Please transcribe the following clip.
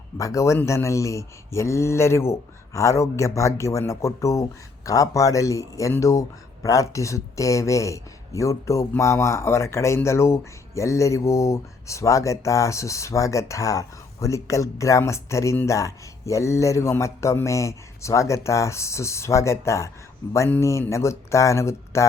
ಭಗವಂತನಲ್ಲಿ ಎಲ್ಲರಿಗೂ ಆರೋಗ್ಯ ಭಾಗ್ಯವನ್ನು ಕೊಟ್ಟು ಕಾಪಾಡಲಿ ಎಂದು ಪ್ರಾರ್ಥಿಸುತ್ತೇವೆ. ಯೂಟ್ಯೂಬ್ ಮಾಮ ಅವರ ಕಡೆಯಿಂದಲೂ ಎಲ್ಲರಿಗೂ ಸ್ವಾಗತ ಸುಸ್ವಾಗತ. ಹುಲಿಕಲ್ ಗ್ರಾಮಸ್ಥರಿಂದ ಎಲ್ಲರಿಗೂ ಮತ್ತೊಮ್ಮೆ ಸ್ವಾಗತ ಸುಸ್ವಾಗತ. ಬನ್ನಿ ನಗುತ್ತಾ ನಗುತ್ತಾ.